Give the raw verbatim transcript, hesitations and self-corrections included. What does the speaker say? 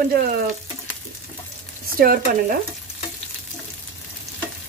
கொஞ்சம் ஸ்டர் பண்ணுங்க.